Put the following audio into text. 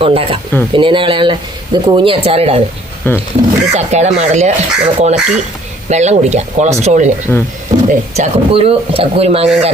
ഉണ്ടാക്കാം. പിന്നെ എന്നാ കളയാനുള്ള ഇത് കൂഞ്ഞി അച്ചാറിടാൻ. ഇത് ചക്കയുടെ മടല് നമുക്ക് ഉണക്കി വെള്ളം കുടിക്കാം കൊളസ്ട്രോളിന്. ചക്കക്കുരു മാങ്ങയും.